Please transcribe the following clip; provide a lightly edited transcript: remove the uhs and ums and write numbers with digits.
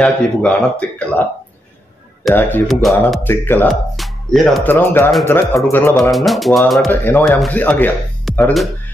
එයා කියපු ගාණත් එක්කලා ඒ රත්තරන් ගාණ විතරක් අඩු කරලා බලන්න ඔයාලට එනවා යම්කිසි අගයක්. හරිද?